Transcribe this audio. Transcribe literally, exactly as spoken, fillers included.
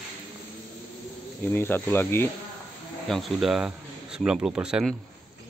Ini satu lagi yang sudah sembilan puluh persen.